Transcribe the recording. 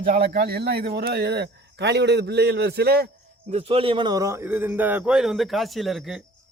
ஜாலக்கால் எல்லாம் இது ஒரு காளியுடைய பிள்ளைகள் வரிசையில் இந்த சோழியம்மன் வரும். இது இந்த கோயில் வந்து காசியில் இருக்குது.